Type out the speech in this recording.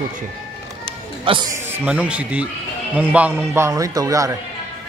ꯑꯁ ꯃꯅꯨꯡꯁꯤꯗꯤ ꯃꯨꯡꯕꯥꯡ ꯅꯨꯡꯕꯥꯡ ꯂꯣꯏ ꯇꯧ ꯌꯥꯔꯦ.